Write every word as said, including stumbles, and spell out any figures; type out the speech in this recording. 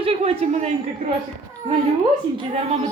Вже хоче маленька крошик. Малюсенький, зараз мама.